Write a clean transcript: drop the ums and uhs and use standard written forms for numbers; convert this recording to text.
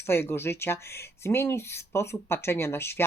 Swojego życia, zmienić sposób patrzenia na świat.